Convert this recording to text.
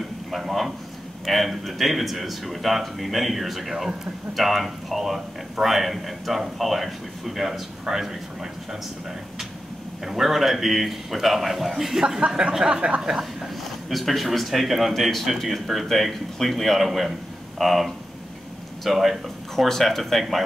My mom, and the Davidses, who adopted me many years ago, Don, Paula, and Brian. And Don and Paula actually flew down to surprise me for my defense today. And where would I be without my lab? This picture was taken on Dave's 50th birthday, completely on a whim. So I, of course, have to thank my